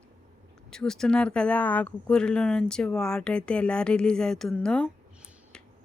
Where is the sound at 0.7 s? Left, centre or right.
Centre.